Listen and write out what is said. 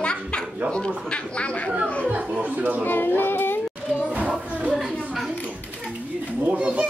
Я думаю, что 4. Потому что всегда надо. Можно.